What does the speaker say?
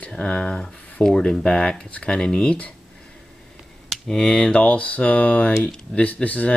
forward and back. It's kind of neat. And also, this is